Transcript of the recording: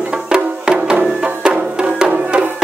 (no speech)